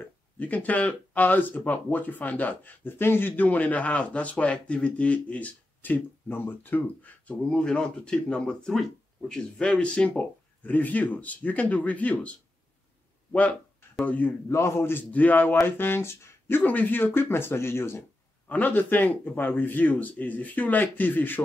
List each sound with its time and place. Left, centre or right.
0.0 s speech: left
14.5 s speech: left
15.1 s speech: left
18.5 s speech: left